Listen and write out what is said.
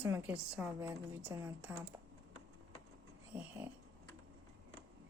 Są jakieś słabe, jak widzę na tab. Hehe.